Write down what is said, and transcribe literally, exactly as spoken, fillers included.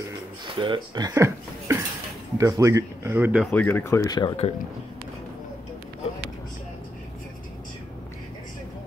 Shit. Definitely, I would definitely get a clear shower curtain.